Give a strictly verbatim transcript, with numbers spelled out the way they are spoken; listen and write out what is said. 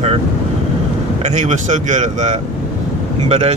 Her. And he was so good at that. But as